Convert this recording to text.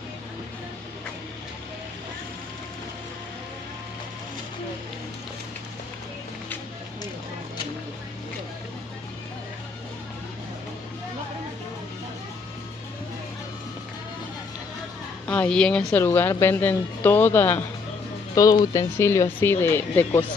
Ahí en ese lugar venden todo utensilio así de cocina.